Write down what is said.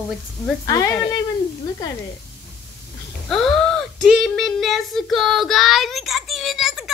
Let's look at it. I haven't even looked at it. Oh, Demon Nezuko, guys! We got Demon Nezuko!